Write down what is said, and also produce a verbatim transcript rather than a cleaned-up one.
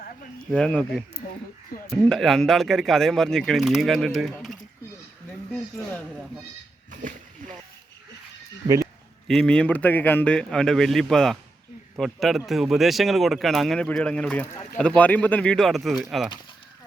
വേഗം നോക്ക്, രണ്ട- രണ്ടാൾക്കാർ കഥയും പറഞ്ഞ് നിൽക്കണേ മീൻ കണ്ടിട്ട്. വലി ഈ മീൻ പിടുത്തൊക്കെ കണ്ട് അവന്റെ വല്യപ്പതാ തൊട്ടടുത്ത് ഉപദേശങ്ങൾ കൊടുക്കാണ്. അങ്ങനെ പിടിയടാ, അങ്ങനെ പിടിയാ. അത് പറയുമ്പോൾ തന്നെ വീണ്ടും അടുത്തത് അതാ.